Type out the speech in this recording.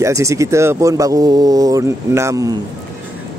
KLCC kita pun baru 6.